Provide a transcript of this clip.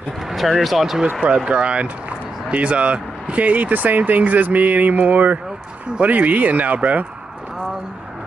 Turner's onto his prep grind. He can't eat the same things as me anymore. Nope. What are you eating now, bro?